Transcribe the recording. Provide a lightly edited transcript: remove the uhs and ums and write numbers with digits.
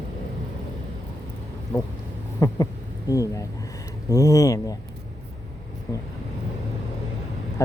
ดู นี่ไง นี่เนี่ย